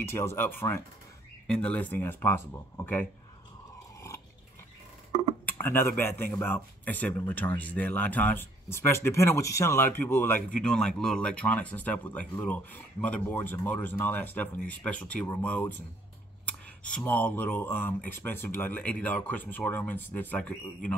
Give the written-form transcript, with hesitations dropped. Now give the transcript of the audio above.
Details up front in the listing as possible, okay? Another bad thing about accepting returns is that a lot of times, especially depending on what you're selling, a lot of people, like if you're doing like little electronics and stuff with like little motherboards and motors and all that stuff and these specialty remotes and small little expensive like $80 Christmas ornaments that's like, you know,